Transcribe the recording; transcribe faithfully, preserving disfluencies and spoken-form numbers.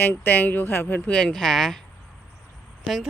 งแตงอยู่ค่ะเพื่อนๆค่ะ ทั้ง